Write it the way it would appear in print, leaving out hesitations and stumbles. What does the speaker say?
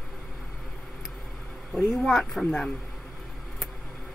What do you want from them?